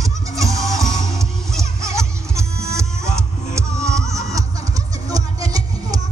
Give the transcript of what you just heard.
ไม่อยากอะไรอีกนะ ว่ามาเลย อ๋อ ส่วนก็ส่วนตัวเดินเล่นให้ทั่ว